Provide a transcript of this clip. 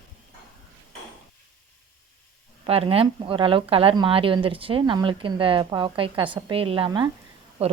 பாருங்கள், ஓரளவு கலர் மாறி வந்துருச்சு. நம்மளுக்கு இந்த பாவக்காய் கசப்பே இல்லாமல் ஒரு